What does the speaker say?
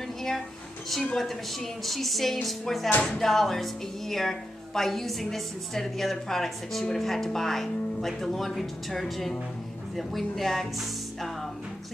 Here, she bought the machine. She saves $4,000 a year by using this instead of the other products that she would have had to buy, like the laundry detergent, the Windex,